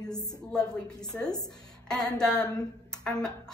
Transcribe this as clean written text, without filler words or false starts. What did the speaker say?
These lovely pieces. And I'm